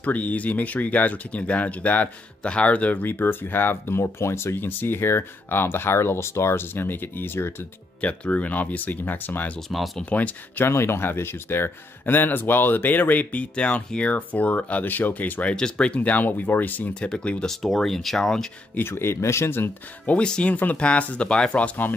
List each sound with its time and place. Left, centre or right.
0.0 s speech: left
4.6 s speech: left
8.0 s speech: left
9.7 s speech: centre
10.0 s speech: left
10.7 s speech: left
15.5 s speech: centre; by 16.9 s left
17.0 s speech: centre
18.8 s speech: left
20.1 s speech: centre